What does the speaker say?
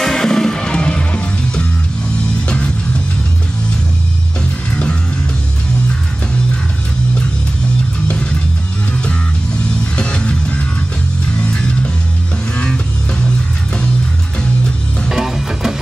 (no speech)